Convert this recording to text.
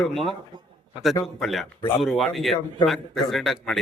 ಮತ್ತೆ ಚೌಕಪಲ್ಯ ಮೂರು ವಾರ್ಡಿಗೆ ಪ್ರೆಸಿಡೆಂಟ್ ಆಗಿ ಮಾಡಿ.